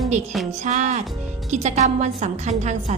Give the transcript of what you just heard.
เด็กแห่งชาติ กิจกรรมวันสำคัญทางศา